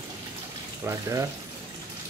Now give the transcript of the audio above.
Lada.